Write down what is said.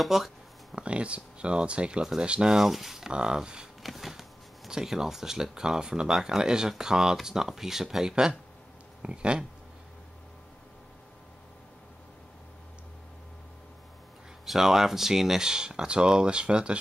Book. Right, so I'll take a look at this now. I've taken off the slip card from the back, and it is a card, it's not a piece of paper. Okay. So I haven't seen this at all, this